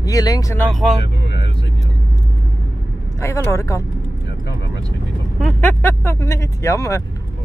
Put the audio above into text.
Hier links en dan gewoon... Ja, doorrijden, dat schiet niet op. Oh, jawel hoor, dat kan. Ja, dat kan wel, maar het schiet niet op. Niet, jammer.